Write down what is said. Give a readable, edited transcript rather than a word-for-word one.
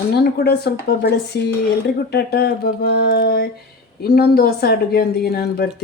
ನನ್ನನ್ನು ಕೂಡ ಸ್ವಲ್ಪ ಬೆಳೆಸಿ. ಎಲ್ರಿಗೂ ಟಾಟಾ, ಬಾಯ್. ಇನ್ನೊಂದು ಹೊಸ ಅಡುಗೆಯೊಂದಿಗೆ ನಾನು ಬರ್ತೀನಿ.